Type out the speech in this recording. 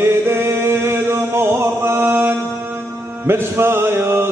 ܡܢ ܫܡܝܐ.